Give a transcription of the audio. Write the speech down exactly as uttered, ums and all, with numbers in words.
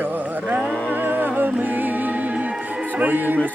Своїми.